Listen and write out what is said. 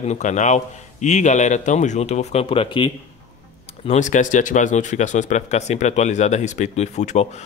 No canal. E galera, tamo junto, eu vou ficando por aqui. Não esquece de ativar as notificações para ficar sempre atualizado a respeito do eFootball.